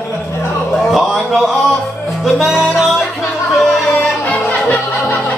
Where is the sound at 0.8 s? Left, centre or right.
Centre.